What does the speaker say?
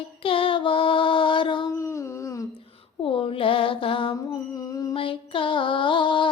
வாரும் உலகமும்மை.